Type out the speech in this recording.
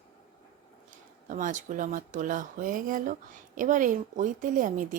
তো মাছগুলো আমার তোলা হয়ে গেল। এবার ওই তেলে আমি দিয়ে